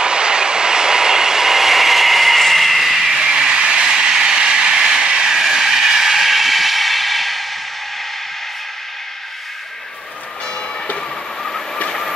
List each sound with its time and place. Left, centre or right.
0.0 s vehicle: right
3.2 s vehicle: centre
11.4 s vehicle: centre